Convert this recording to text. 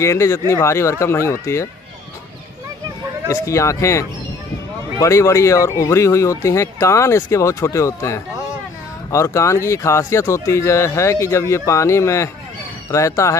गेंडे जितनी भारी भरकम नहीं होती है। इसकी आंखें बड़ी बड़ी और उभरी हुई होती हैं। कान इसके बहुत छोटे होते हैं और कान की खासियत होती है कि जब ये पानी में रहता है।